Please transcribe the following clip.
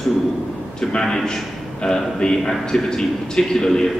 Tool to manage the activity, particularly of